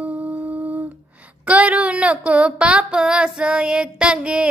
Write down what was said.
करू नको पाप असं एकटा.